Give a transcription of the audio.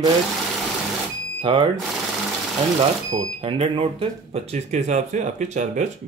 Batch, third and last fourth. 100 note थे, 25 के हिसाब से आपके 4 बैच।